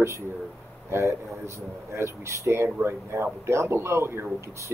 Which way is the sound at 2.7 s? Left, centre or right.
Right.